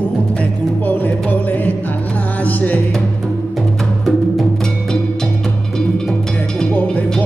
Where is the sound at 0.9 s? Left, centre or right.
Left.